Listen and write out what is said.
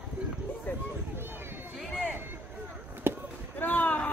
Jaden!